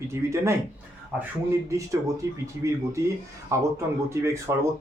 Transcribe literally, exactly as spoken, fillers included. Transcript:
পৃথিবীতে নেই। আর সুনির্দিষ্ট গতি, পৃথিবীর গতি আবর্তন গতিবেগ সর্বত্র।